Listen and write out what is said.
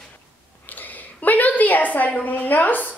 Buenos días, alumnos.